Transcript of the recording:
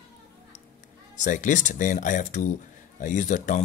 Cyclist. Then I have to use the term.